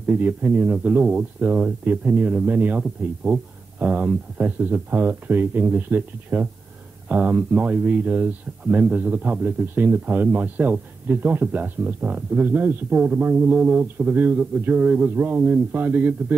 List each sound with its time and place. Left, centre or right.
0.0 s speech: right
3.8 s speech: right